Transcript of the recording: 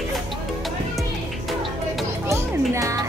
Oh, nice.